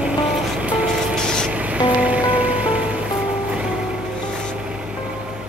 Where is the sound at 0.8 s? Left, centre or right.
Centre.